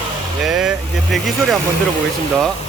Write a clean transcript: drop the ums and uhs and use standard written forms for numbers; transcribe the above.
네, 이제 배기 소리 한번 들어보겠습니다.